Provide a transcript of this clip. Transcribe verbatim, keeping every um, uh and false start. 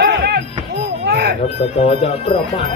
ครับสกอร์จะประมาณ